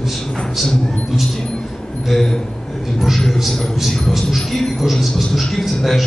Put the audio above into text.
Всемогутності, де він поширив себе у всіх пастушків, і кожен з пастушків це теж.